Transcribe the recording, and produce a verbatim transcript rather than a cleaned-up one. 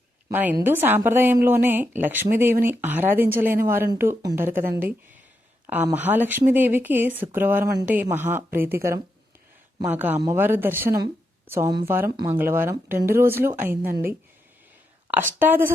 మన హిందూ సాంప్రదాయంలోనే లక్ష్మీదేవిని ఆరాధించలేని వారంటూ ఉండరు కదండి. ఆ మహాలక్ష్మీదేవికి శుక్రవారం అంటే మహా ప్రీతికరం. మాకు ఆ అమ్మవారి దర్శనం సోమవారం, మంగళవారం రెండు రోజులు అయిందండి. అష్టాదశ.